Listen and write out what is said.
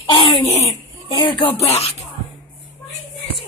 Oh, no. Go back.